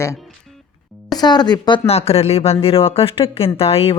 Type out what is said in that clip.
2024ರಲ್ಲಿ ಬಂದಿರುವ ಕಷ್ಟಕ್ಕಿಂತ ಈ.